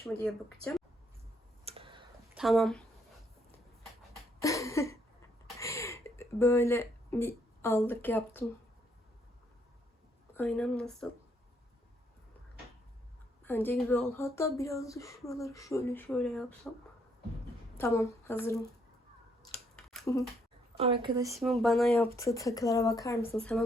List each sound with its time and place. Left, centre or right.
0.0 s speech: centre
1.6 s tick-tock: centre
2.3 s speech: centre
4.4 s speech: centre
5.5 s a sound: centre
10.3 s speech: centre
13.4 s speech: centre
17.7 s speech: centre
19.5 s a sound: centre
20.7 s speech: centre